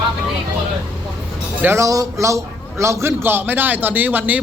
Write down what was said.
เดี๋ยวเราขึ้นเกาะไม่ได้ตอนนี้วันนี้